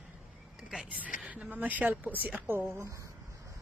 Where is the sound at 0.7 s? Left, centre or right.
Centre.